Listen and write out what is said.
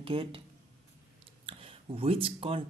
Which